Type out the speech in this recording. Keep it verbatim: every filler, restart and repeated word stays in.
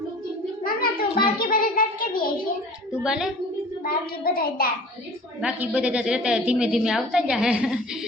મમ્મા, તો બાકી બધા દાંત કે દી છે? તું બને. બાકી બધા દાંત. બાકી બધા દાંત રહેતા ધીમે ધીમે આવતા જાય.